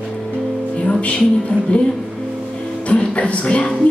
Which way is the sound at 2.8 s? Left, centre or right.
Left.